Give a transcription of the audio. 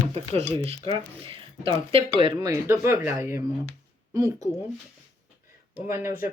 Така жижка. Так, тепер ми додаємо муку. У мене вже